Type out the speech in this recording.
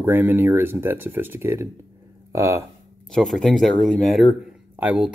Program in here isn't that sophisticated. So for things that really matter, I will